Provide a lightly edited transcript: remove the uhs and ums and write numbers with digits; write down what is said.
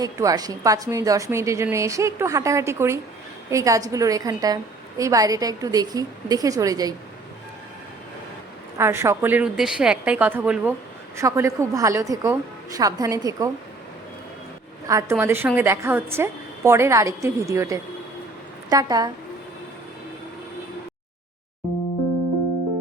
একটু আসি, 5 মিনিট 10 মিনিটের জন্য এসে একটু হাঁটাহাঁটি করি, এই গাছগুলোর এখানটা, এই বাইরেটা একটু দেখি, দেখে চলে যাই। আর সকলের উদ্দেশ্যে একটাই কথা বলবো, সকলে খুব ভালো থেকো, সাবধানে থেকো। আর তোমাদের সঙ্গে দেখা হচ্ছে পরের আরেকটি ভিডিওতে। টাটা।